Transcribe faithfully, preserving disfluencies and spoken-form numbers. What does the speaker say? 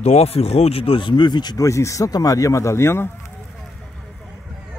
Do Off-Road dois mil e vinte e dois em Santa Maria Madalena.